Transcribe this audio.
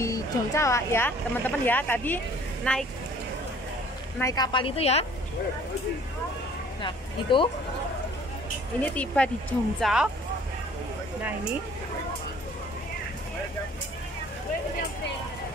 Cheung Chau ya, teman-teman ya. Tadi naik kapal itu ya. Nah, itu ini tiba di Cheung Chau. Nah, ini.